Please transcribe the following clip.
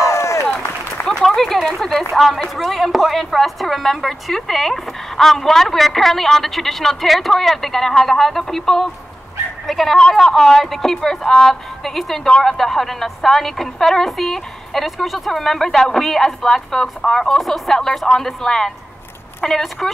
Before we get into this, it's really important for us to remember two things. One, we are currently on the traditional territory of the Kanien'kehá:ka people. The Kanien'kehá:ka are the keepers of the eastern door of the Haudenosaunee Confederacy. It is crucial to remember that we as Black folks are also settlers on this land. And it is crucial